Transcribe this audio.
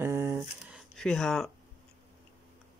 فيها.